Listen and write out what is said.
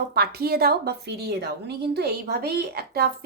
পাঠিয়ে দাও বা ফিরিয়ে দাও। উনি কিন্তু এইভাবেই একটা।